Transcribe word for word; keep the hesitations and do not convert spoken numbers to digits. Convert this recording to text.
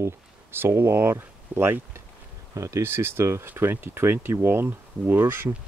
Solar light. Uh, this is the twenty twenty-one version.